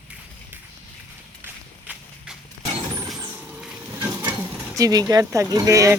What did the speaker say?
জীবিকার তাগিদে।